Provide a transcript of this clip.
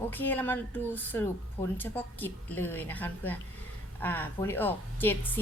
โอเคเรามาดูสรุปผลเฉพาะกิจเลยนะคะเพื่อน ผลที่ออก